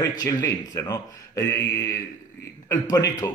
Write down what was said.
Eccellenza, no? Il panettone.